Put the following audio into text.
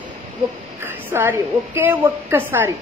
ఒక్కసారి, ఒకే ఒక్కసారి.